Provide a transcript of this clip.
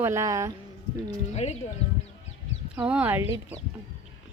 ಹೊಲ. ಹ್ಞೂ, ಅಳ್ಳಿದ್ವು.